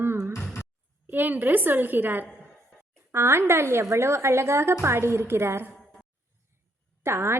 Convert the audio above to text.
என்று சொல்கிறார். ஆண்டாள் எவ்வளோ அழகாக பாடியிருக்கிறார். தான்.